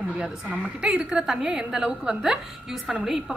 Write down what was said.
முடியாது. ஸோ நம்ம கிட்ட இருக்கிற தண்ணியை எந்த அளவுக்கு வந்து யூஸ் பண்ண முடியும். இப்போ.